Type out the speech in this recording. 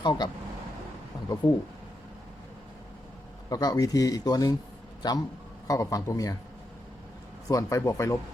เข้ากับ ฝั่งตัวผู้ แล้วก็ VT อีกตัวหนึ่งจ้ำเข้ากับฝั่งตัวเมีย ส่วนไฟบวกไฟลบ